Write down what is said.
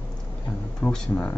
자, proximal.